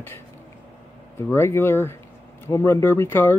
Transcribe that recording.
The regular Home Run Derby card.